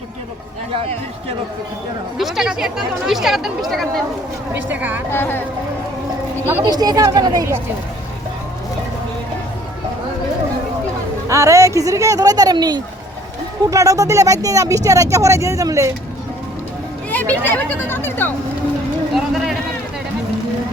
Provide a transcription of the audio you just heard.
20 টাকা, 20 টাকা দেন, 20 টাকা দেন। 20 টাকা। হ্যাঁ। 20 টাকা। আরে খিচুড়ি কে ধরাই তার এমনি কুটলাটাও তো দিলে বাইতে 20 টাকা রাখিয়া পরে দিয়ে যামলে। এ 20 টাকা তো তাড়াতাড়ি দাও।